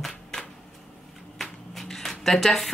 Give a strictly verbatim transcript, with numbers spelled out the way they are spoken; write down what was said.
They're definitely